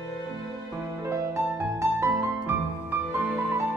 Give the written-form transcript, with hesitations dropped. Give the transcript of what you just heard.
(no speech)